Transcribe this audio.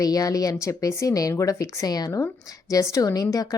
వెయ్యాలి అని చెప్పేసి నేను కూడా ఫిక్స్ అయ్యాను. జస్ట్ ఉనింది అక్కడ.